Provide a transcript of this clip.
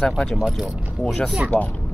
3块9毛9，54包。